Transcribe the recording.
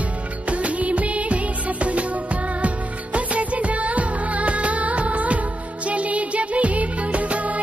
तू ही मेरे सपनों का ओ सजना, चले जब ये पुरवाई।